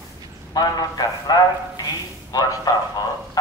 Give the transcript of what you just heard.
Meludahlah di wastafel.